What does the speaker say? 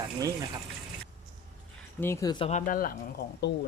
แบบนี้นะครับ นี่คือสภาพด้านหลังของตู้